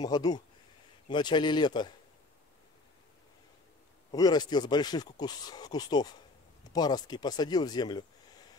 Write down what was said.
Году, в начале лета, вырастил с больших кустов паростки, посадил в землю.